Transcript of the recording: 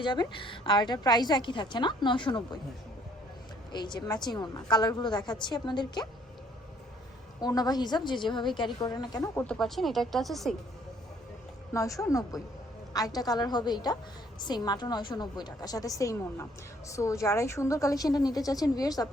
যাবেন। আর এটার প্রাইস একই থাকছে না, 990। এই যে ম্যাচিং ওড়না, কালারগুলো দেখাচ্ছি আপনাদেরকে। ওড়না বা হিজাব যে যেভাবে ক্যারি করে না কেন করতে পারছেন। এটা একটা আছে সেম 990। আরেকটা কালার হবে এটা সেম, মাত্র 990 টাকা, সাথে সেম ওড়না। সো যারা এই সুন্দর কালেকশনটা নিতে চাচ্ছেন ভিউয়ার্স।